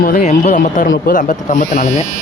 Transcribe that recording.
போதுங்க 80 56 30 58 54ங்க.